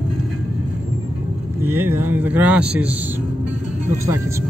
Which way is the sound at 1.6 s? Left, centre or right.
Centre.